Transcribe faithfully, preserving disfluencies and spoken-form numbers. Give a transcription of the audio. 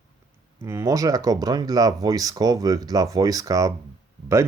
Może jako broń dla wojskowych, dla wojska będzie.